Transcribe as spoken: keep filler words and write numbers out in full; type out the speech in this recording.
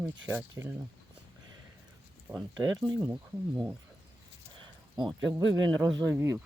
Замечательно. Пантерний мухомор. От, якби він розовів.